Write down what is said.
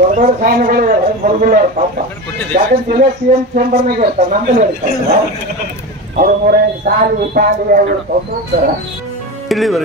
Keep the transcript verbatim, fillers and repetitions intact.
ದೊಡ್ಡ ದೊಡ್ಡ ಸ್ವಾಮಿಗಳು ಹೊರಗೆ ಬರುದಿಲ್ಲ ಅವ್ರ ಪಾಪ. ಯಾಕಂದ್ರೆ ಜಿಲ್ಲೆ ಸಿ ಎಂ ಚೇಂಬರ್ನಾಗ ಇರ್ತಾರೆ, ನಮ್ಮಲ್ಲಿ ಇರ್ತಾರೆ. ಅವ್ರ ಮೂರ ಸಾಲಿ ಪಾಲಿ ಅವ್ರು ಕೊಟ್ಟು ಹೋಗ್ತಾರ. ಇಲ್ಲಿವರೆಗೆ.